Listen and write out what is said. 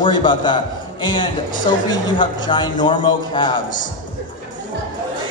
Worry about that. And Sophie, you have ginormo calves.